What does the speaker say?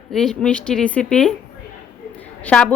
মিষ্টি রেসিপি। সাবু।